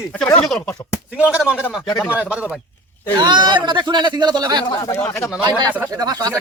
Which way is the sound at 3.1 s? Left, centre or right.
Right.